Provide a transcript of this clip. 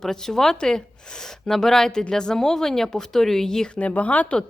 Працювати. Набирайте для замовлення, повторюю, їх небагато.